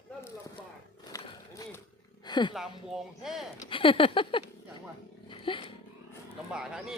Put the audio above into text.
นั่นลำบาก นี่ ลำวงแห่ อย่างว่า ลำบากฮะนี่